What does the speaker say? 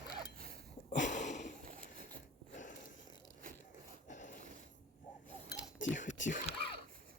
Тихо, тихо.